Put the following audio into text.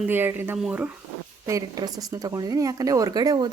ಒಂದು 2ರಿಂದ 3 ಪೇರ್ ಡ್ರೆಸ್ಸಸ್ನ ತೊಗೊಂಡಿದ್ದೀನಿ. ಯಾಕಂದರೆ ಹೊರಗಡೆ ಹೋದ.